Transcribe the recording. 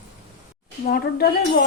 মটর ডালের।